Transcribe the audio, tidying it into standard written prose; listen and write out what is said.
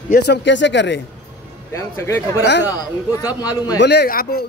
ये सब कैसे कर रहे हैं? सगळे खबर हाँ? आसा, उनको सब मालूम है. बोले आप.